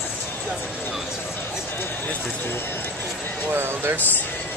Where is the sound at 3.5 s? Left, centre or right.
Right.